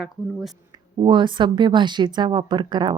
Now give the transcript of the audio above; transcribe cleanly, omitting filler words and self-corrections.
राखून व सभ्य भाषेचा वापर करावा.